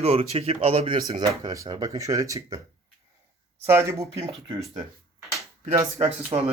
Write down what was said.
Doğru çekip alabilirsiniz arkadaşlar. Bakın şöyle çıktı. Sadece bu pim tutuyor üstte. Plastik aksesuarları.